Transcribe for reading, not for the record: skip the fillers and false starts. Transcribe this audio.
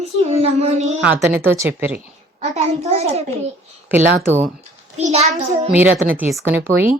ఉండమని అతనితో చెప్పిరి. అతనితో చెప్పిరి. పిలాతు, పిలాతు, మీరు అతని తీసుకుని పోయి.